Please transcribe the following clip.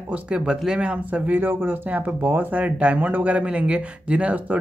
उसके बदले में हम सभी लोगों को दोस्तों यहाँ पे बहुत सारे डायमंड वगैरह मिलेंगे, जिन्हें दोस्तों।